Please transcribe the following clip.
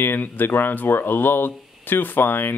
The grinds were a little too fine.